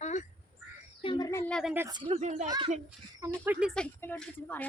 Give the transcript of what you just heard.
ഞാൻ പറഞ്ഞ അല്ല, അതെന്റെ അച്ഛനും ബാക്കിലുണ്ട്, എന്നെ കൊണ്ട് സൈക്കിൾ ഓടിപ്പിച്ചെന്ന് പറയാൻ.